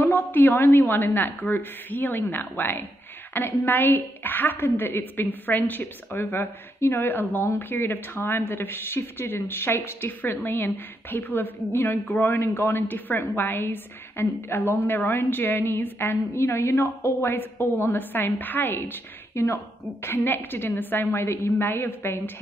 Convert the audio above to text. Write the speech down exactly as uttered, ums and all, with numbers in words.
Not the only one in that group feeling that way. And it may happen that it's been friendships over, you know, a long period of time that have shifted and shaped differently, and people have, you know, grown and gone in different ways and along their own journeys. And, you know, you're not always all on the same page. You're not connected in the same way that you may have been.